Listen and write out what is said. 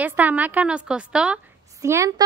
Esta hamaca nos costó 100.